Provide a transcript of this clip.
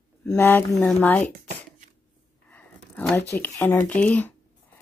Magnemite, Electric Energy.